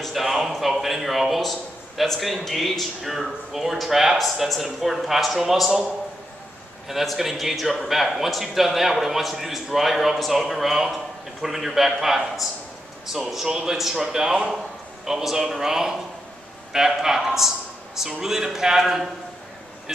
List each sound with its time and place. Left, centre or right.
0.0 s speech: centre
6.9 s speech: centre
13.5 s a man's voice: centre
13.7 s speech: centre